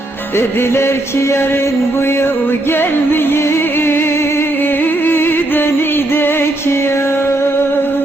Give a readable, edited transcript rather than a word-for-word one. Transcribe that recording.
Dediler ki yarın bu yıl gelmeyi denidek ya.